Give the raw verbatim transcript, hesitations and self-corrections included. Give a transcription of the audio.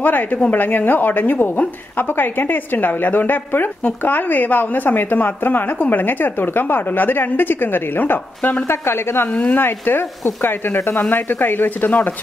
ഓവറായിട്ട് കുമ്പളങ്ങ അങ്ങ് ഉടഞ്ഞു പോകും, അപ്പോൾ കഴിക്കാൻ ടേസ്റ്റ് ഉണ്ടാവില്ല. അതുകൊണ്ട് എപ്പോഴും മുക്കാൽ വേവാവുന്ന സമയത്ത് മാത്രമാണ് കുമ്പളങ്ങ ചേർത്ത് കൊടുക്കാൻ പാടുള്ളൂ. അത് രണ്ട് ചിക്കൻ കറിയിലും കേട്ടോ. അപ്പൊ നമ്മുടെ തക്കാളിയൊക്കെ നന്നായിട്ട് കുക്കായിട്ടുണ്ട് കേട്ടോ. നന്നായിട്ട് കയ്യിൽ വെച്ചിട്ടൊന്ന് ഉടച്ചു.